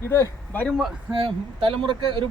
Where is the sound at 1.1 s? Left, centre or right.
Right.